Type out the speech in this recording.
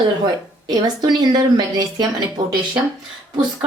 હોય એ વસ્તુની અંદર મેગ્નેશિયમ અને પોટેશિયમ પુષ્કળ.